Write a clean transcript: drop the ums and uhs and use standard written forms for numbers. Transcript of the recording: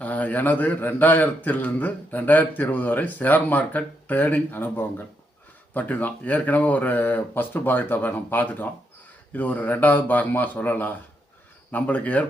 எனது 2000-லிருந்து 2020 வரை share market trading அனுபவங்கள் பற்றி தான். ஏற்கனவே ஒரு ஃபஸ்ட்டு பாகத்தை நம்ம பார்த்துட்டோம். இது ஒரு ரெண்டாவது பாகமாக சொல்லலாம். நம்மளுக்கு.